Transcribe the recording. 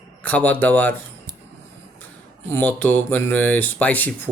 খাবার দাবার মতো মানে স্পাইসি।